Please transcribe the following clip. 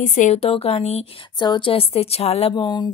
సేవ్తో కానీ సర్వ్ చేస్తే చాలా బాగుంటుంది.